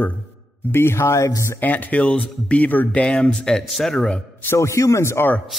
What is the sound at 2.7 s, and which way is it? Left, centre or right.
Speech, left.